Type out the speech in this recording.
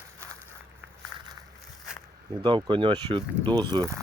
І дав конячу дозу.